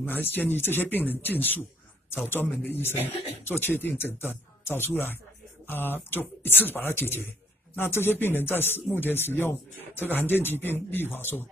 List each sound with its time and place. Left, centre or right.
0.0 s speech: left
2.2 s speech: left